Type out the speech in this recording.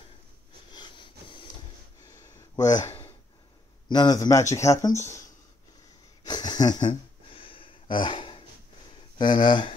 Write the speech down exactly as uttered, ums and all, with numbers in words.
Where none of the magic happens, uh, then uh,